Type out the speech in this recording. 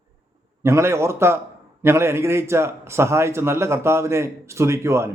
ഞങ്ങളെ ഓർത്ത, ഞങ്ങളെ അനുഗ്രഹിച്ച, സഹായിച്ച നല്ല കർത്താവിനെ സ്തുതിക്കുവാനും.